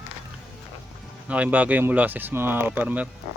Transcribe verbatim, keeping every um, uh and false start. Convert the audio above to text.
Malaking bagay yung molasses mga kaparmer.